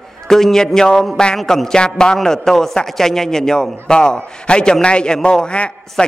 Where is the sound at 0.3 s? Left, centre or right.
Centre.